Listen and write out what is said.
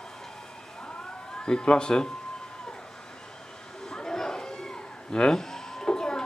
Moet je plassen? Hè? Ja.